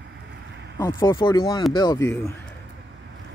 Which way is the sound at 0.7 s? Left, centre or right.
Centre.